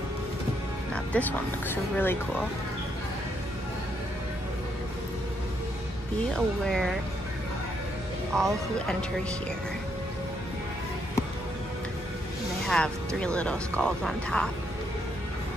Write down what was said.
Now this one looks really cool. Be aware all who enter here. And they have three little skulls on top.